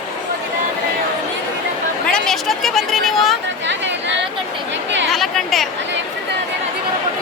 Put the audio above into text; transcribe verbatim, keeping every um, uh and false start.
Madam, ಎಷ್ಟೊತ್ತಿಗೆ ಬಂದ್ರಿ ನೀವು? ನಾಲ್ಕು ಗಂಟೆ.